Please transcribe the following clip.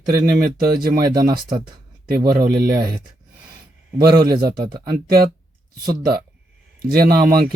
यात्रेनिमित्त जे मैदान असतात ते भरवलेले आहेत, भरवले जातात आणि त्यात सुद्धा जे नामांकित.